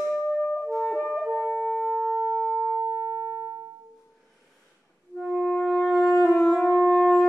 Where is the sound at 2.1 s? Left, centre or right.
Left.